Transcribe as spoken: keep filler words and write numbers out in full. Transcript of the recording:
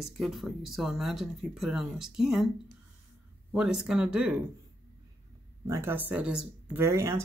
It's good for you. So imagine if you put it on your skin, what it's gonna do. Like I said, it's very anti.